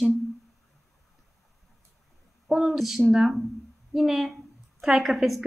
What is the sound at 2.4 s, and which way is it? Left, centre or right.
A woman's voice, centre.